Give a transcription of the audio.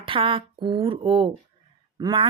ঠাকুর ও।